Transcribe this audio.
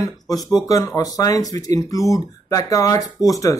Or spoken or signs which include placards, posters.